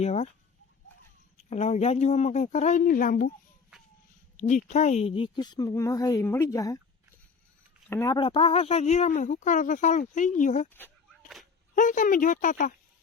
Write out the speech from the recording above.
વાર. એટલે હવે જાજુ આમાં કંઈ કરાય નહીં લાંબુ, જી થાય જી કિસ્મતમાં હે એ મળી જાય. અને આપણા પાહસા જીરામાં હુકારો તો ચાલુ થઈ ગયો હે. હું તમે જોતા હતા?